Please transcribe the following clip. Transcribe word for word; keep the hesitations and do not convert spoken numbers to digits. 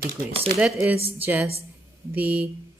degrees. So that is just the